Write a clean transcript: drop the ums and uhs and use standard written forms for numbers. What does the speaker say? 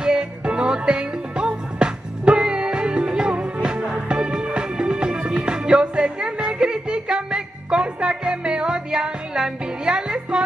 No tengo dueño. Yo sé que me critican, me consta que me odian, la envidia les